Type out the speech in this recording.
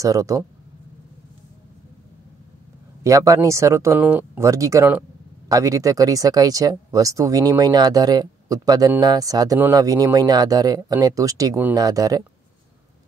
શરતો. વ્યાપારની શરતોનું વર્ગીકરણ આવી રીતે કરી શકાય છે: વસ્તુ વિનિમયના આધારે, ઉત્પાદનના સાધનોના વિનિમયના આધારે અને તુષ્ટિગુણના આધારે.